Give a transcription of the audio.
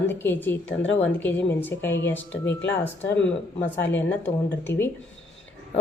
1 KG ಇತ್ತಂದ್ರೆ 1 KG ಮೆಣಸಿನ್ಕಾಯಿಗೆ ಎಷ್ಟು ಬೇಕಲ್ಲ ಅಷ್ಟು ಮಸಾಲೆಯನ್ನು ತೊಗೊಂಡಿರ್ತೀವಿ.